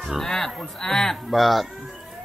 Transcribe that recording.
ស្អាតពូនស្អាត បាទ។